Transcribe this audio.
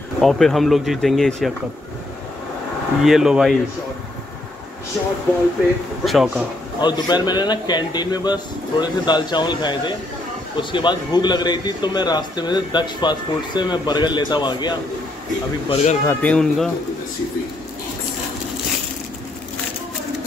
और फिर हम लोग जीत जाएंगे एशिया कप। ये लो भाई चौका। और दोपहर मैंने ना कैंटीन में बस थोड़े से दाल चावल खाए थे, उसके बाद भूख लग रही थी तो मैं रास्ते में से दक्ष फास्ट फूड से मैं बर्गर लेता हुआ आ गया। अभी बर्गर खाते हैं उनका।